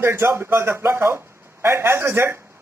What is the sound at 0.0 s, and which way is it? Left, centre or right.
A man's voice, right.